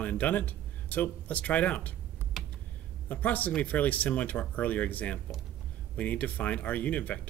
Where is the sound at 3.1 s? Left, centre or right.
Left.